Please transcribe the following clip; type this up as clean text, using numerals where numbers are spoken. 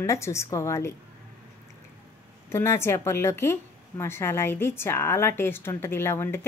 చూసుకోవాలి. తునా చేపల్లోకి మసాలా ఇది చాలా టేస్ట్ ఉంటుంది ఇలా వండితే.